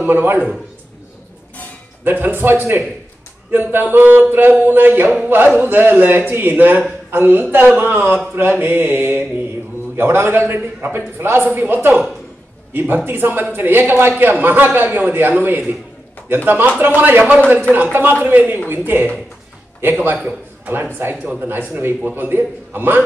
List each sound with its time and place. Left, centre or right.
0.0 s a man's voice: right
2.0 s a man's voice: right
7.9 s a man's voice: right